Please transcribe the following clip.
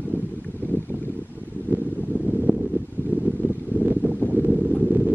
(no speech)